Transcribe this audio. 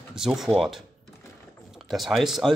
Sofort. Das heißt also,